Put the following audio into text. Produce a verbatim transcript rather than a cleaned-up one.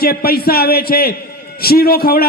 છે, પૈસા આવે છે, શીરો ખવડાવે.